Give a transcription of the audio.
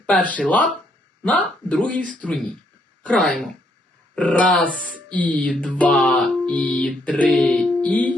Перший лад на другій струні. Граємо. Раз, і два, і три, і.